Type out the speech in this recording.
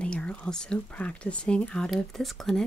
They are also practicing out of this clinic.